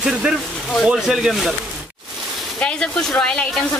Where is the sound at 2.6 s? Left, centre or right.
Centre.